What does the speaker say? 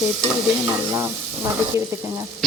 சேர்த்து இதையும் நல்லா வதக்கி விட்டுக்கோங்க.